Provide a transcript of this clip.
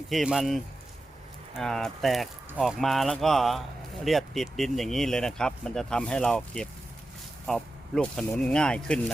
ที่มัน แตกออกมาแล้วก็เลียดติดดินอย่างนี้เลยนะครับ มันจะทำให้เราเก็บ เอาลูกขนุนง่ายขึ้น